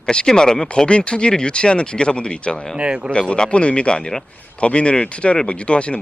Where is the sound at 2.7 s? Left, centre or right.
Right.